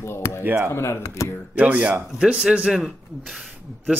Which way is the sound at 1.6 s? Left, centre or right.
Right.